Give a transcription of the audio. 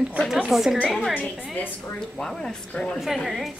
Don't scream or anything. Takes this group. Why would I scream? If it hurts.